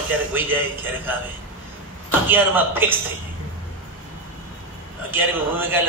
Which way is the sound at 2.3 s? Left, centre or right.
Centre.